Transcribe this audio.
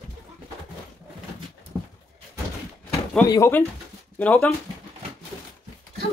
Romy, you hoping? You gonna hope them?